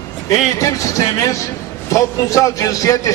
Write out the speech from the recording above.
Eğitim sistemimiz toplumsal cinsiyet.